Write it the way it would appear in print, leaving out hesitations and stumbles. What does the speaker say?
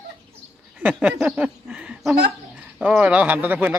โอ้ย เราหันไปทางพุ่น